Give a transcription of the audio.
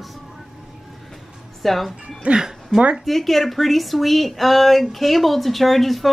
So, Mark did get a pretty sweet cable to charge his phone.